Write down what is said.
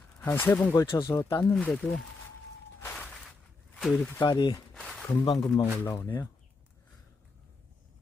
한 세 번 걸쳐서 땄는데도 또 이렇게 깔이 금방금방 올라오네요.